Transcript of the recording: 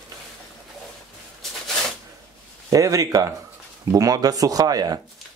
Эврика! Бумага сухая.